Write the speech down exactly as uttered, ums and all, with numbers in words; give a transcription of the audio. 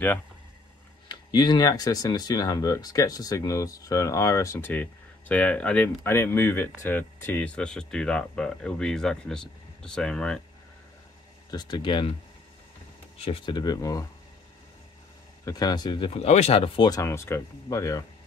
Yeah. Using the axis in the student handbook, sketch the signals showing R, S, and T. So yeah, I didn't I didn't move it to T, so let's just do that, but it'll be exactly the same, right? Just again, shifted a bit more. So can I see the difference? I wish I had a four channel scope. Bloody hell.